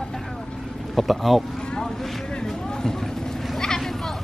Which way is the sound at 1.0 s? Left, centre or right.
Centre.